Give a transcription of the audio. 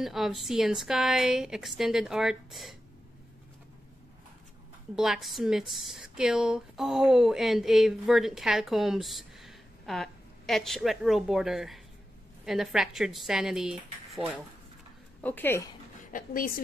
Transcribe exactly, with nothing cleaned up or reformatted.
Of Sea and Sky, Extended Art, Blacksmith's Skill, oh, and a Verdant Catacombs uh, Etch Retro Border, and a Fractured Sanity foil. Okay, at least